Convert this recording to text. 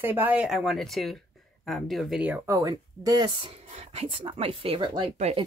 Say buy it, I wanted to do a video. Oh, and this, it's not my favorite light, but